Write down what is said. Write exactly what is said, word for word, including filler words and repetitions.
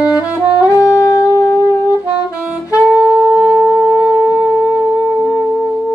(no speech)